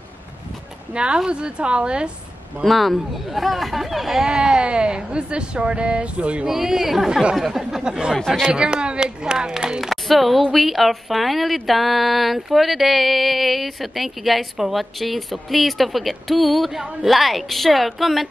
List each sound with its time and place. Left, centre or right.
0.9 s speech: right
2.6 s a woman's voice: centre
4.3 s speech: right
6.4 s speech: centre
7.8 s speech: centre
9.8 s a woman's voice: centre